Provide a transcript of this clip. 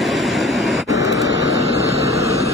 (no speech)